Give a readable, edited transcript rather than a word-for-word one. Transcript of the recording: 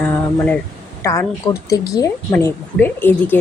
মানে টার্ন করতে গিয়ে মানে ঘুরে এদিকে।